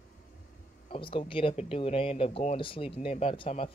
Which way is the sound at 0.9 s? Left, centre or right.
Left.